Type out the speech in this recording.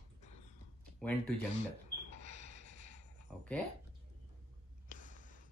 Went to jungle. Okay.